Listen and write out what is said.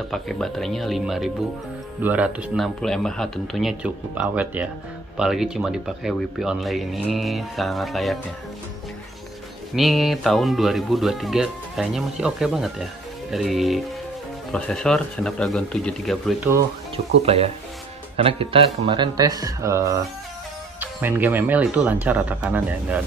Pakai baterainya 5260 mAh, tentunya cukup awet ya. Apalagi cuma dipakai WiFi only, ini sangat layak ya. Ini tahun 2023 kayaknya masih oke banget ya. Dari prosesor Snapdragon 730 itu cukup lah ya. Karena kita kemarin tes main game ML itu lancar rata kanan ya, nggak.